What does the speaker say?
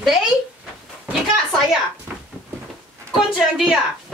你而家洗啊，乾淨啲啊！